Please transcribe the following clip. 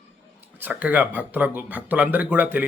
చక్కగా భక్తులందరికీ కూడా.